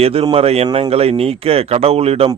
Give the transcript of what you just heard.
எதிர்மறை எண்ணங்களை நீக்க கடவுளிடம்.